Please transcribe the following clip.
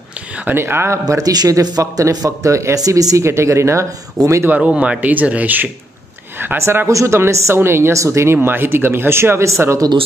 અને આ ભરતી છે તે ફક્ત ને ફક્ત એસઈબીસી કેટેગરીના ઉમેદવારો માટે જ રહેશે. આશા રાખું છું તમને સૌને અહીંયા સુધીની માહિતી ગમી હશે. હવે શરતો.